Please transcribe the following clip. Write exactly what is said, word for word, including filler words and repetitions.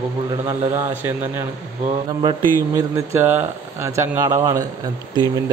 അപ്പോൾ പുള്ളിയുടെ നല്ലൊരു ആശയം തന്നെയാണ്. ഇപ്പോൾ നമ്മുടെ ടീം ഇരുന്നിച്ച ചങ്ങാടമാണ് ടീമിന്റെ.